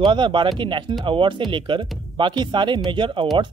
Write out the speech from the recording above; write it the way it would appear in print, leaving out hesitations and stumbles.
2012 के national award से लेकर बाकी सारे मेजर अवार्ड्स।